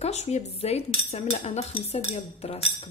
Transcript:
شوية بالزايد مستعملة أنا 5 ديال الدراس.